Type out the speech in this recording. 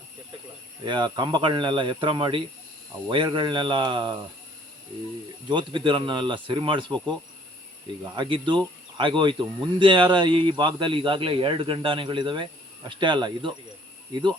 ಕಂಬಗಳನ್ನೆಲ್ಲ ಎತ್ತರ ಮಾಡಿ, ಆ ವೈರ್ಗಳನ್ನೆಲ್ಲ ಈ ಜೋತು ಬಿದ್ದಿರನ್ನೆಲ್ಲ ಸರಿ ಮಾಡಿಸ್ಬೇಕು. ಈಗ ಆಗಿದ್ದು ಆಗೋಯ್ತು. ಮುಂದೆ ಯಾರ ಈ ಭಾಗದಲ್ಲಿ ಈಗಾಗಲೇ 2 ಗಂಡಾನೆಗಳಿದ್ದಾವೆ. ಅಷ್ಟೇ ಅಲ್ಲ, ಇದು.